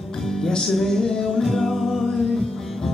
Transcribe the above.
Di essere un eroe.